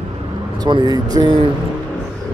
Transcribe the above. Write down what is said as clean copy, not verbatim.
2018.